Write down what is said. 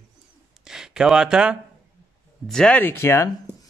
کەواتە جارێکیان.